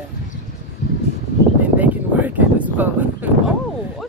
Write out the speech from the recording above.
Then they can work it as well. Oh,